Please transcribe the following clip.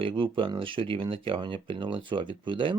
Як ви впевнені, що рівень натягування пильного ланцюга відповідає.